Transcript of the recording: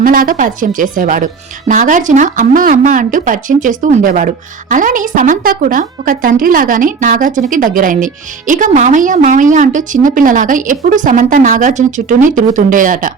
అమ్మలాగా పరిచయం చేసేవాడు. నాగార్జున అమ్మ అమ్మ అంటూ పరిచయం చేస్తూ ఉండేవాడు. అలానే సమంత కూడా ఒక తండ్రి లాగానే నాగార్జునకి దగ్గరైంది. ఇక మామయ్య మామయ్య అంటూ చిన్నపిల్లలాగా ఎప్పుడు సమంత నాగార్జున చుట్టూనే తిరుగుతుండేదట.